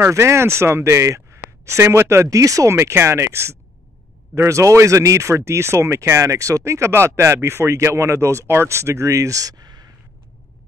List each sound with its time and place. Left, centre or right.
0.0 s speech: right